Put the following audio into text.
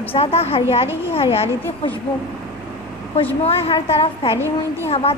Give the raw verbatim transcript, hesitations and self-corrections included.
था, हरियाली ही हरियाली थी, खुशबू खुशबुएं हर तरफ फैली हुई थी, हवा।